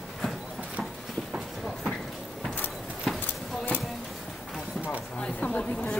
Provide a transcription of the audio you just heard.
Kolege.